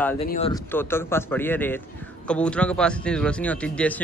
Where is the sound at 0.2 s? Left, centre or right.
Centre.